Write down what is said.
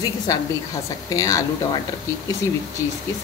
के साथ भी खा सकते हैं, आलू टमाटर की किसी भी चीज़ की।